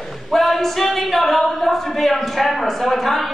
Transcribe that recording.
Well, you're certainly not old enough to be on camera, so I can't.